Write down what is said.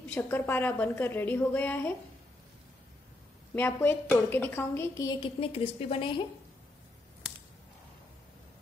शक्करपारा बनकर रेडी हो गया है। मैं आपको एक तोड़ के दिखाऊंगी कि ये कितने क्रिस्पी बने हैं।